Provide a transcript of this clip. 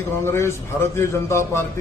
Congress, Bharatiya Janata party.